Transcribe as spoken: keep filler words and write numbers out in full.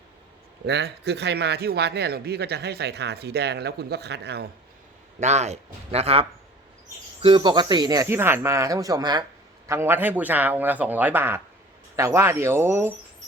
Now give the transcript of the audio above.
นะคือใครมาที่วัดเนี่ยหลวงพี่ก็จะให้ใส่ถาดสีแดงแล้วคุณก็คัดเอา ได้นะครับ คือปกติเนี่ยที่ผ่านมาท่านผู้ชมฮะทางวัดให้บูชาองค์ละสองร้อยบาท แต่ว่าเดี๋ยว